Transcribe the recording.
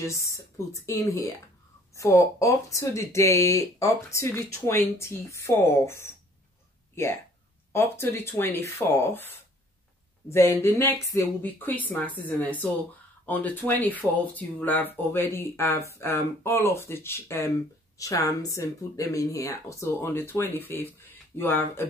Just put in here for up to the day, up to the 24th. Yeah, up to the 24th. Then the next day will be Christmas, isn't it? So on the 24th, you will have already have all of the charms and put them in here. So on the 25th, you have a